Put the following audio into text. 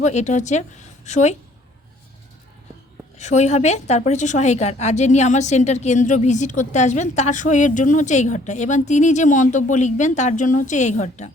এটা হচ্ছে সই সই হবে, তারপরে হচ্ছে সহায়িকার। আর যে নিয়ে আমার সেন্টার কেন্দ্র ভিজিট করতে আসবেন তার সইয়ের জন্য হচ্ছে এই ঘরটা, এবং তিনি যে মন্তব্য লিখবেন তার জন্য হচ্ছে এই ঘরটা।